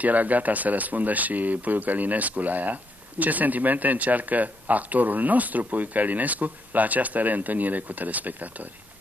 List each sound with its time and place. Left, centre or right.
0.0 s speech: right